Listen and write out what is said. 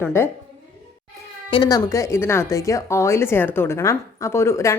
ഇനി നമുക്ക് ഇതിനകത്തേക്ക് ഓയിൽ ചേർത്ത് കൊടുക്കണം. അപ്പോൾ ഒരു